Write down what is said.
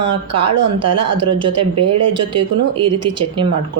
ಕಾಳು ಅಂತಲ್ಲ, ಅದರ ಜೊತೆ ಬೇಳೆ ಜೊತೆಗೂ ಈ ರೀತಿ ಚಟ್ನಿ ಮಾಡ್ಕೊಳ್ಳಿ.